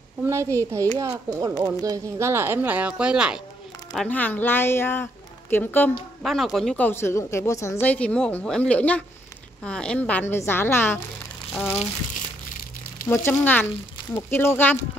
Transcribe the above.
Hôm nay thì thấy cũng ổn ổn rồi, thành ra là em lại quay lại bán hàng live kiếm cơm. Bác nào có nhu cầu sử dụng cái bột sắn dây thì mua ủng hộ em Liễu nhá. Em bán với giá là 100.000 1 kg.